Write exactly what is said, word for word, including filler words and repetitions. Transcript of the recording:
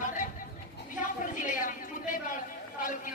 ಬಿಜಾಪುರ ಜಿಲ್ಲೆಯ ಮುದ್ದೇಬಿಹಾಳ ತಾಲೂಕಿನ.